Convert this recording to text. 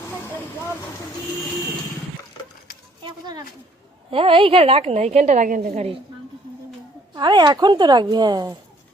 হ্যাঁ, এইখানে রাখ না, এইখানটা রাখ, এখানটা গাড়ি। আরে এখন তো রাখবি, হ্যাঁ।